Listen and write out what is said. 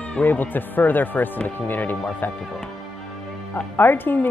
We're able to further FIRST in the community more effectively. Our team.